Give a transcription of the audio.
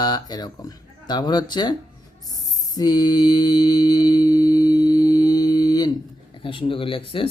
এরকম। তারপর হচ্ছে সিন, এখানে সুন্দর করে লেখছে।